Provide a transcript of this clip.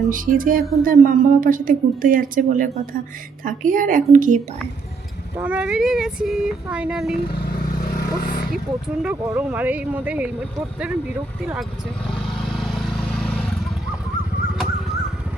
সে যে এখন তার মাম্মা বাবার সাথে ঘুরতে যাচ্ছে বলে কথা, তাকে আর এখন কে পায়। তো আমরা বেরিয়ে গেছি ফাইনালি। উফ, কি প্রচণ্ড গরম, আর এর মধ্যে হেলমেট পরতে বিরক্তি লাগছে।